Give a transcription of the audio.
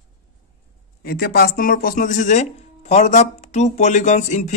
এতিয়া 5 নম্বৰ প্ৰশ্ন দিছে যে for the two polygons in